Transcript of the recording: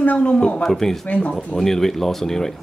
Now no more, but Burping is very naughty. Only weight loss only, right?